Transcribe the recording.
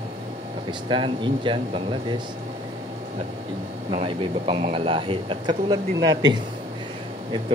Pakistan, Indian, Bangladesh, at mga iba-iba pang mga lahi. At katulad din natin, ito.